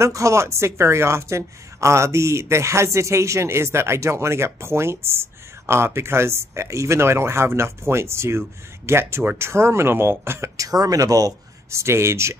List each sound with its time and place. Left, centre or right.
0.0 s speech: right
10.7 s speech: right